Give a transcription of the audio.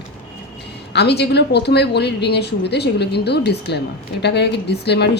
আমি যেগুলো প্রথমে বলি রিডিংয়ের শুরুতে সেগুলো কিন্তু ডিসক্লেমার, এটাকে ডিসক্লেমার।